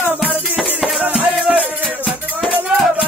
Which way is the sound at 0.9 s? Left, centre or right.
Right.